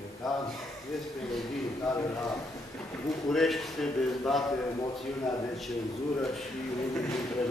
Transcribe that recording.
Este o zi în care la București se dezbate moțiunea de cenzură și unul dintre